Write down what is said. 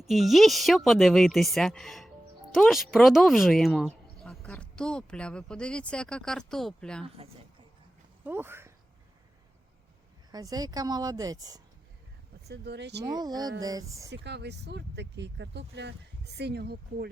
І є що подивитися. Тож продовжуємо. А картопля, ви подивіться, яка картопля. Ух, хазяйка молодець. Оце, до речі, Молодець. Цікавий сорт такий, картопля синього кольору.